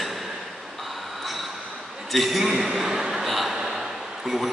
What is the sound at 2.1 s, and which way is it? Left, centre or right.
Speech, centre.